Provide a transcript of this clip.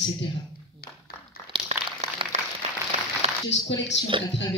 Etc. Collections à travers.